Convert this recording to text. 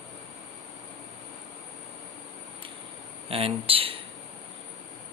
And